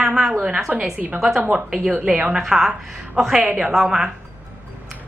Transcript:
ากมากเลยนะ ส่วนใหญ่สีมันก็จะหมดไปเยอะแล้วนะคะ โอเค เดี๋ยวเรามา